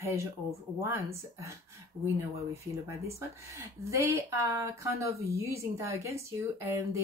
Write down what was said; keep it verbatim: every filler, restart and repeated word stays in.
Page of Wands, we know what we feel about this one. They are kind of using that against you, and they